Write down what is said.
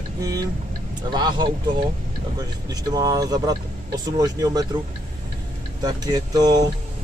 Váha u toho, jako když to má zabrat 8 ložního metru, tak je to.